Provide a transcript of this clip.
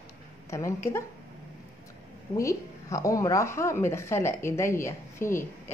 تمام كده. وهقوم راحة مدخله ايديا في.